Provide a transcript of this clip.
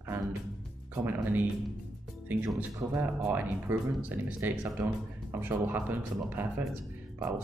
and comment on any things you want me to cover or any improvements, any mistakes I've done. I'm sure they'll happen because I'm not perfect, but I will.